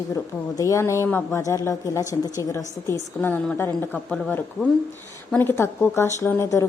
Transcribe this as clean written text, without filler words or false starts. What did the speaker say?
చిగురు ఉదయాన్నే మా బజార్లోకి ఇలా చింత చిగురు వస్తే తీసుకున్నాను అనమాట. 2 కప్పుల వరకు మనకి తక్కువ కాస్ట్లోనే.